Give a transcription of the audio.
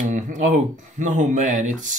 Oh no man, it's